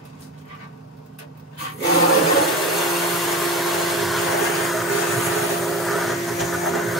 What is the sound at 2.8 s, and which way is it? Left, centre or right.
Vacuum cleaner, centre.